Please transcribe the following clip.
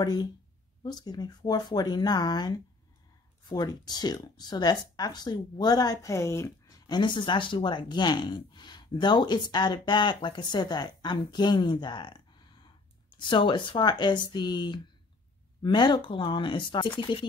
Excuse me, $449.42. So that's actually what I paid, and this is actually what I gained. Though it's added back, like I said, that I'm gaining that. So as far as the medical on it, it starts 60.50.